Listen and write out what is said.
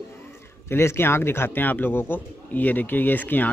चलिए इसकी आँख दिखाते हैं आप लोगों को। ये देखिए, ये इसकी आँख।